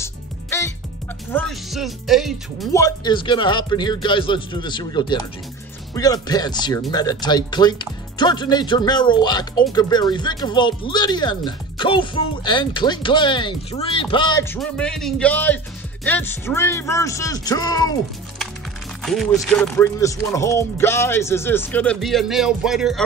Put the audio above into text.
8 versus 8. What is going to happen here, guys? Let's do this. Here we go with the energy. We got a Pansear, Meditite, Clink, Turtonator, Marowak, Occa Berry, Vikavolt, Lydian, Kofu, and Klinklang. 3 packs remaining, guys. It's 3 versus 2. Who is going to bring this one home, guys? Is this going to be a nail biter?